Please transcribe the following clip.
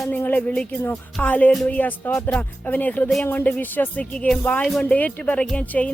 നിങ്ങളെ വിളിക്കുന്നു. ഹല്ലേലൂയ, സ്തോത്രം. അവനെ ഹൃദയം കൊണ്ട് വിശ്വസിക്കുകയും വായ് കൊണ്ട് ഏറ്റുപറയുകയും ചെയ്യുന്ന.